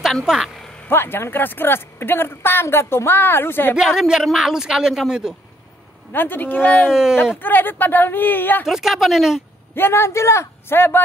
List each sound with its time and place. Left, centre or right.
0.0 s speech: centre
0.8 s a woman's voice: left
3.7 s a woman's voice: centre
6.1 s a woman's voice: left
6.9 s a woman's voice: centre
7.3 s a woman's voice: left
8.6 s a woman's voice: centre
9.8 s a woman's voice: left